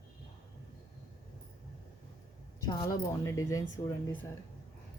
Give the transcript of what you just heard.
చాలా బాగున్నాయి డిజైన్స్ చూడండి ఈసారి.